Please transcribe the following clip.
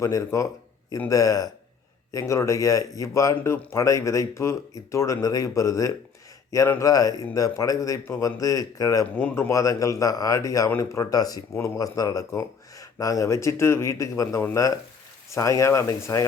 பண்ணியிருக்கோம். இந்த எங்களுடைய இவ்வாண்டு பனை விதைப்பு இத்தோடு நிறைவு பெறுது. ஏனென்றால் இந்த பனை விதைப்பு வந்து 3 மாதங்கள் தான். ஆடி, ஆவணி, புரட்டாசி 3 மாதம் தான் நடக்கும். நாங்கள் வச்சுட்டு வீட்டுக்கு வந்தவுடனே சாயங்காலம், அன்றைக்கி சாயங்காலம்.